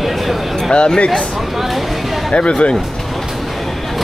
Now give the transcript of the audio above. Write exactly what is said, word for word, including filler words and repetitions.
Uh, mix. Everything.